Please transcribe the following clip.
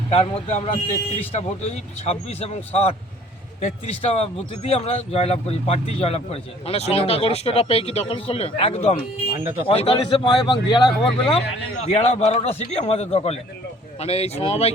তার মধ্যে আমরা 33টা ভোটেই 26 এবং 7, 33টা বুথে দিয়ে আমরা জয়লাভ করি, প্রার্থী জয়লাভ করেছে। মানে সংখ্যাগরিষ্ঠতা পেয়ে কি দখল করলে? একদম 45-এ পায় এবং দিয়াড়া খবর পেলাম, দিয়াড়া 12টা সিটি আমাদের দখলে। মানে এই সমবায়।